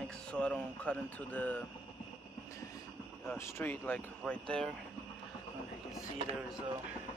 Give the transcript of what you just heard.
So I don't cut into the street, like right there. I don't know if you can see, there is a